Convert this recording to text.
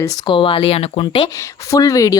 తెలుసుకోవాలి అనుకుంటే full video.